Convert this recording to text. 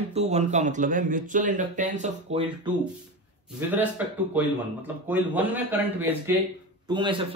M21 का मतलब है mutual inductance of coil 2 with respect to coil 1, मतलब कॉइल 1 में करंट भेज के 2 में से।